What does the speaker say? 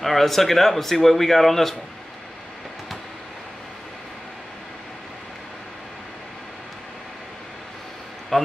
All right, let's hook it up and see what we got on this one. On